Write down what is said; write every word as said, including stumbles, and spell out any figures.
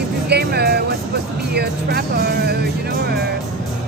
This game uh, was supposed to be a trap or, uh, you know, uh,